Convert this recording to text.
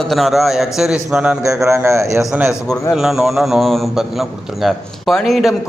ராணுவத்தினரா, ex-service மேனான்னு கேட்குறாங்க. எஸ்னா S கொடுங்க, இல்லைனா நோனா நோன்னு பார்த்தீங்கன்னா கொடுத்துருங்க. பணியிடம்.